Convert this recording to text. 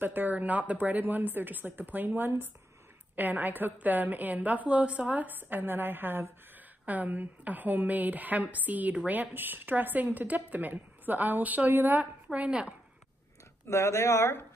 But they're not the breaded ones, they're just like the plain ones. And I cooked them in buffalo sauce, and then I have a homemade Hempseed ranch dressing to dip them in. So I will show you that right now. There they are.